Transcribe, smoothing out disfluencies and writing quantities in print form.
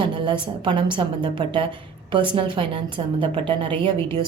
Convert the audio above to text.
சேனலில் பணம் சம்மந்தப்பட்ட, பர்சனல் ஃபைனான்ஸ் சம்மந்தப்பட்ட நிறைய வீடியோஸ்.